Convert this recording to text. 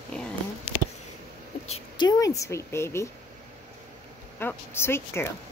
Yeah. What you doing, sweet baby? Oh, sweet girl.